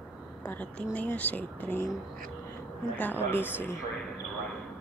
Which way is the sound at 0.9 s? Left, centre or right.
Centre.